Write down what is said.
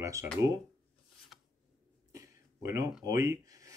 La salud. Bueno, hoy